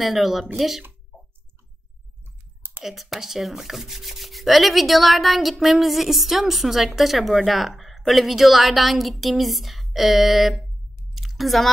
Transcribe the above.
Neler olabilir? Evet, başlayalım bakalım. Böyle videolardan gitmemizi istiyor musunuz arkadaşlar bu arada? Böyle videolardan gittiğimiz zaman.